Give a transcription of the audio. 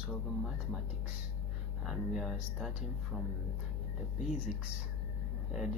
Solving mathematics, and we are starting from the basics.